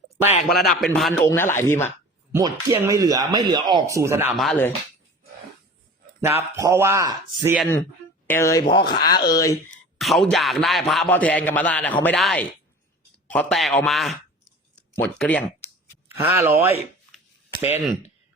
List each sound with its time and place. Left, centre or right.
0.4 s a man's voice: centre
2.3 s speech: centre
6.6 s speech: centre
8.3 s speech: centre
10.0 s a man's voice: centre
16.0 s speech: centre